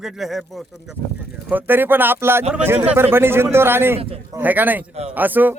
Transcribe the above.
हो, तरी पण आपला परभणी जिंतूर आणि आहे का नाही असो.